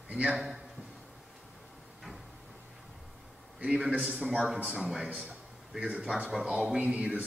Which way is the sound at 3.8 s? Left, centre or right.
Right.